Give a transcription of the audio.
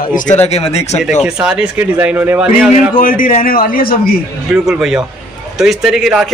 इस तरह के मैं देख सकता हूँ। ये देखिए सारे इसके डिजाइन होने वाले हैं, अगर आप प्रीमियम क्वालिटी रहने वाली है सबकी। बिल्कुल भैया। तो इस तरह की राखी।